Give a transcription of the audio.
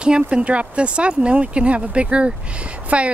Camp and drop this off, and then we can have a bigger fire.